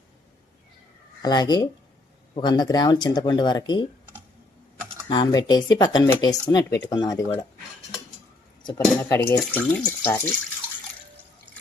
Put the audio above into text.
అలాగే ఒక 100 గ్రాముల చింతపండు వరకు నానబెట్టేసి పక్కన పెట్టేసుకుని అటు పెట్టుకుందాం. అది కూడా శుభ్రంగా కడిగేసుకుని ఒకసారి.